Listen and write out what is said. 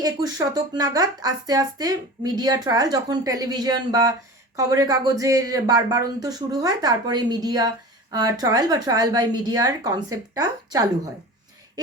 21 শতক নাগাদ আস্তে আস্তে মিডিয়া ট্রায়াল, যখন টেলিভিশন বা খবরের কাগজের বাড়বাড়ন্ত শুরু হয়, তারপরে মিডিয়া ট্রায়াল বা ট্রায়াল বাই মিডিয়ার কনসেপ্টটা চালু হয়।